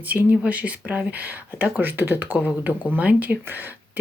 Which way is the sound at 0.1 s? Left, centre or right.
Right.